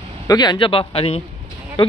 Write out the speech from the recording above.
여기 앉아봐, 아린이. 여기.